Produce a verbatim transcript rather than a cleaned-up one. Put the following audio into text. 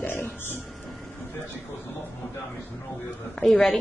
Day. They actually caused a lot more damage than all the other. Are you ready?